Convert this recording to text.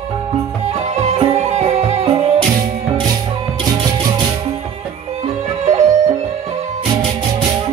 (no speech)